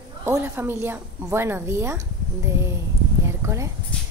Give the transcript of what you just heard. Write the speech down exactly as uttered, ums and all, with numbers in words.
Hola familia, buenos días de miércoles.